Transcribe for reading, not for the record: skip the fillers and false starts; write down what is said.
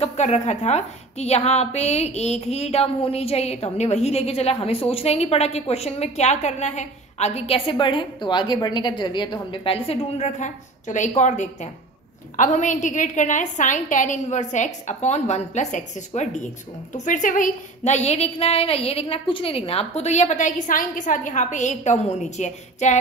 कर रखा था कि यहाँ पे एक ही टर्म होनी चाहिए, तो हमने वही लेके चला, हमें सोचना ही नहीं पड़ा कि क्वेश्चन में क्या करना है, आगे कैसे बढ़े, तो आगे बढ़ने का जरिया तो हमने पहले से ढूंढ रखा है। चलो एक और देखते हैं। अब हमें इंटीग्रेट करना है sine tan inverse x upon 1 plus x square d x को। तो फिर से वही, ना ये देखना है ना ये देखना, कुछ नहीं देखना। आपको तो ये पता है कि साइन के साथ यहाँ पे एक टर्म होनी चाहिए, चाहे।